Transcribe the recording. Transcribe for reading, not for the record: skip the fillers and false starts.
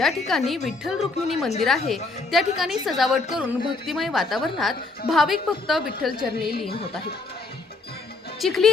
ज्या ठिकाणी विठ्ठल रुक्मिणी मंदिर आहे त्या ठिकाणी सजावट करून भक्तिमय वातावरणात भाविक भक्त विठ्ठल चरणी लीन होत आहेत. चिखली.